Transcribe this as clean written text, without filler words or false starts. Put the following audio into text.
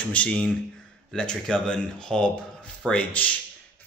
Machine, electric oven, hob, fridge,